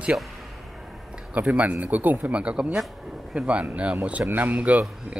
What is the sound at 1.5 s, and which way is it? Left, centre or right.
Speech, right.